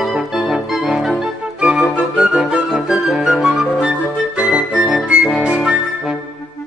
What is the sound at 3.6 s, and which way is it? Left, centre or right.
Music, right.